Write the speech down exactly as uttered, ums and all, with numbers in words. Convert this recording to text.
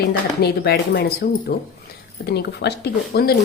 ಹದಿನೈದು ಬ್ಯಾಡಗಿ ಮೆಣಸು ಉಂಟು. ಅದನ್ನೀಗ ಫಸ್ಟಿಗೆ ಒಂದು.